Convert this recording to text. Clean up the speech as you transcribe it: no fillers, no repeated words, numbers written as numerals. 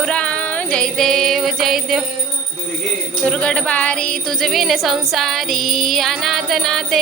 जय देव जय देव. दुर्गड भारी तुझ विन संसारी, अनाथ नाथे.